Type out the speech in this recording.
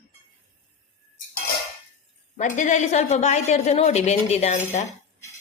ಮಧ್ಯದಲ್ಲಿ ಸ್ವಲ್ಪ ಬಾಯಿ ತೆರೆದು ನೋಡಿ ಬೆಂದಿದ ಅಂತ.